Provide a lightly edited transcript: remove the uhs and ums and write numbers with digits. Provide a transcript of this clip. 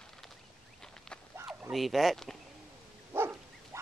Leave it.